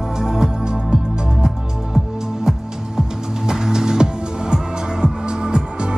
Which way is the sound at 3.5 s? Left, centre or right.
Centre.